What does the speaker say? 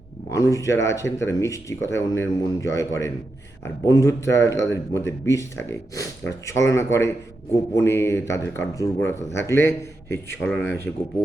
মানুষ যারা আছেন তারা মিষ্টি কথায় অন্যের মন জয় করেন, আর বন্ধুত্ব তাদের মধ্যে বিষ থাকে, তারা ছলনা করে গোপনে। তাদের কার দুর্বলতা থাকলে সেই ছলনায় সে গোপন।